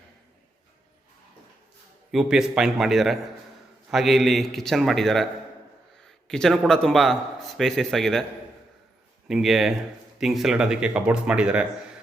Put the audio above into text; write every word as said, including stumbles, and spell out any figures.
U P S point ಮಾಡಿದ್ದಾರೆ. ಹಾಗೆ ಇಲ್ಲಿ ಕಿಚನ್ ಮಾಡಿದ್ದಾರೆ. ಕಿಚನು ಕೂಡ ತುಂಬ ಸ್ಪೇಸಿಯಸ್ ಆಗಿದೆ. ನಿಮಗೆ ಥಿಂಗ್ಸ್ ಎಲ್ಲ ಇಡೋದಕ್ಕೆ ಕಬೋರ್ಡ್ಸ್ ಮಾಡಿದ್ದಾರೆ.